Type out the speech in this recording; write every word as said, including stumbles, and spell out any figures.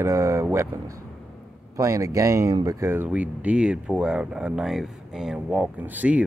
Uh, weapons. Playing a game because we did pull out a knife and walk and see.